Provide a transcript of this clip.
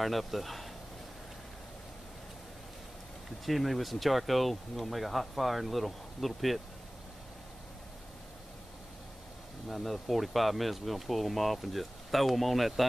Firing up the chimney with some charcoal. I'm gonna make a hot fire in a little pit. About another 45 minutes, we're gonna pull them off and just throw them on that thing.